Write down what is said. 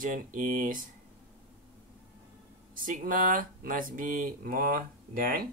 Is sigma must be more than